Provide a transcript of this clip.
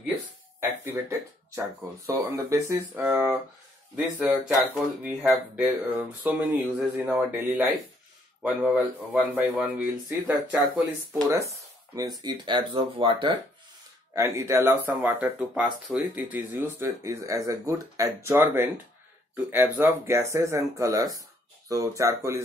Gives activated charcoal. So on the basis this charcoal, we have so many uses in our daily life. One by one we will see. The charcoal is porous, means it absorbs water and it allows some water to pass through it. It is used as a good adsorbent to absorb gases and colors. So charcoal is